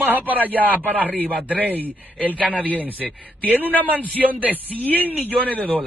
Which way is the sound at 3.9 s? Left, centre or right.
Right.